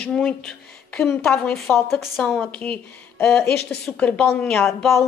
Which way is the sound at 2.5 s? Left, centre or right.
Centre.